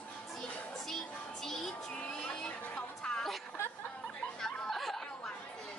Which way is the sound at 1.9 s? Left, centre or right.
Left.